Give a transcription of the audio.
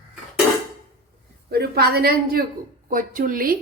ഒരു 15 കൊച്ചുള്ളി.